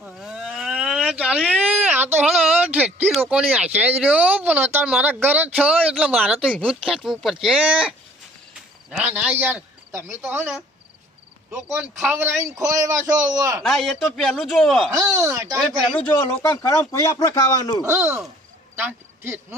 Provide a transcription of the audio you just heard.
ચાલી, આ તો હે ને ઠેઠથી લોકોની આશા જ રહ્યો, પણ અત્યારે મારા ઘર જ છે એટલે મારે તો એનું જ ખેંચવું પડશે. ના ના યાર, તમે તો હે ને લોકોને ખવડાવીને ખો એવા છો હવે. ના, એ તો પેલું જોવો. હા. એ પેલું જોવો, લોકો ખરા પછી આપણે ખાવાનું. હા, તાન ઠેઠનું.